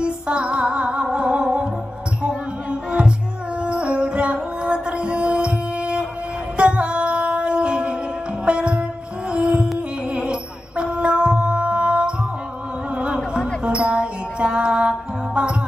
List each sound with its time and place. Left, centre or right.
0.0 s music: right
10.8 s mantra: right
12.9 s music: right